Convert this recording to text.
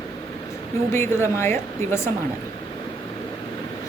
രൂപീകൃതമായ ദിവസമാണ്.